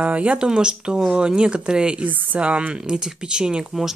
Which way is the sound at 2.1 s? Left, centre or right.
Right.